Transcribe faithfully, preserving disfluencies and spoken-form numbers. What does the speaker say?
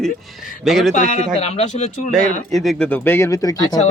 ব্যাগের ভিতরে কি থাকে? আমরা আসলে চোর না। ব্যাগের এই দেখতে তো ব্যাগের ভিতরে কি আচ্ছা। থাকে?